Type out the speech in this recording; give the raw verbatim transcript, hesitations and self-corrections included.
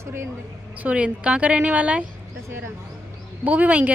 सुरेंद्र। सुरेंद्र कहाँ का रहने वाला है? दशहरा। वो भी वहीं के।